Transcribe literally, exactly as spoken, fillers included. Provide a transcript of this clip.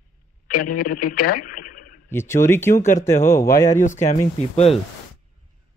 Can you repeat that? ये चोरी क्यों करते हो? Why are you scamming people?